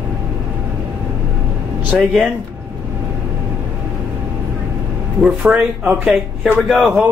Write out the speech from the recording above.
Say again? We're free? Okay, here we go.